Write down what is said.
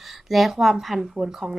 และความผันผวนของ